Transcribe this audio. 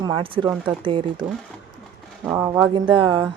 ಮಾಡಿಸಿರುವಂಥ ತೇರಿದು. ಆವಾಗಿಂದ.